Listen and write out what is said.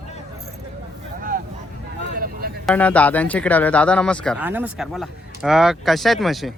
पण दादांच्या इकडे आलोय. दादा, नमस्कार. हा, नमस्कार, बोला. कशा आहेत म्हशी?